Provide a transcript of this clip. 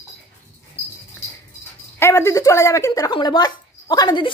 এবার দিদি চলে যাবে কিন্তু এরকম হলে। বস ওখানে দিদি।